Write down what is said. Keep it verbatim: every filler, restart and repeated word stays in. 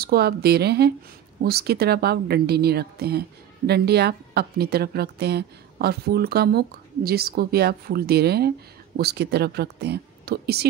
जिसको आप दे रहे हैं उसकी तरफ आप डंडी नहीं रखते हैं, डंडी आप अपनी तरफ रखते हैं और फूल का मुख जिसको भी आप फूल दे रहे हैं उसकी तरफ रखते हैं। तो इसी।